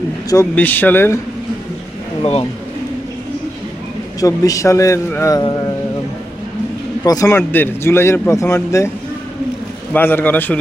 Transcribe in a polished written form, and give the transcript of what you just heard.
24 সালের লবণ, 24 সালের প্রথমার্ধের, জুলাইয়ের প্রথমার্ধে বাজার করা শুরু।